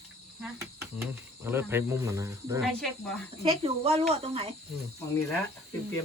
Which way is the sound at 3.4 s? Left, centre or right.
Right.